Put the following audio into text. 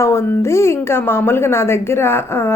ఉంది. ఇంకా మామూలుగా నా దగ్గర.